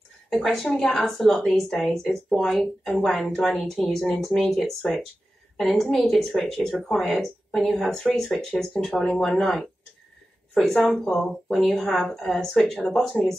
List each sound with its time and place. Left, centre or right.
0.3 s a woman's voice: centre
9.2 s speech: centre
12.7 s a woman's voice: centre